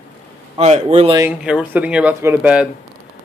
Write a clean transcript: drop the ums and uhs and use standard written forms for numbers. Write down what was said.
Alright, we're laying here. We're sitting here about to go to bed.